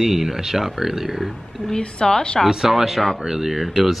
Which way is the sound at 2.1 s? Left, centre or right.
Left.